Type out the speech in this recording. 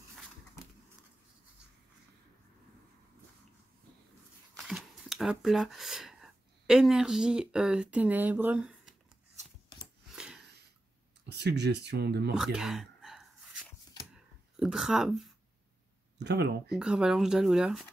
Hop là. Énergie ténèbres. Suggestion de Morgane. Gravalanche. Gravalanche d'Alola.